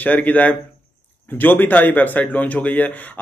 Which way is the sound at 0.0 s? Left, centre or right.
Left.